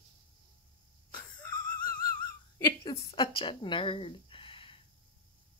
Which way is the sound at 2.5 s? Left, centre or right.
Centre.